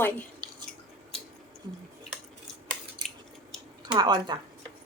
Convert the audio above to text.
อย ข่าอ่อนจ้ะ